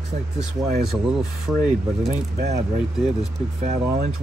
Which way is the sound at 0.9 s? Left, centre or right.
Centre.